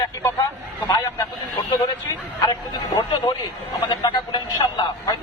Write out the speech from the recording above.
একই কথা। তো ভাই, আমরা এতদিন ধৈর্য ধরেছি, আর একটু যদি ধৈর্য ধরি আমাদের টাকাগুলো ইনশাল্লাহ হয়তো।